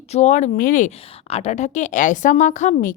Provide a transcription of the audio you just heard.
চড় মেরে আটাটাকে ऐसा মাখা।